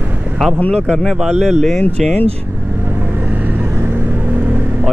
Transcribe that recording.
अब हम लोग करने वाले लेन चेंज। और